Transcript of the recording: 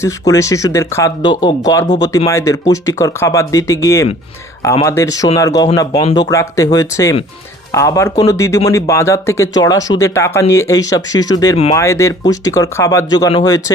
স্কুলের শিশুদের খাদ্য ও গর্ভবতী মায়েদের পুষ্টিকর খাবার দিতে গিয়ে আমাদের সোনার গহনা বন্ধক রাখতে হয়েছে। আবার কোনো দিদিমণি বাজার থেকে চড়া সুদে টাকা নিয়ে এইসব শিশুদের মায়েদের পুষ্টিকর খাবার জোগানো হয়েছে।